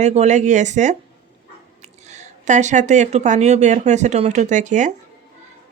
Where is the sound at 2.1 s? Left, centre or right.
Right.